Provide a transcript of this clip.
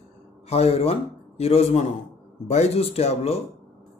hi everyone, ఈరోజు మనం బైజూస్ ట్యాబ్లో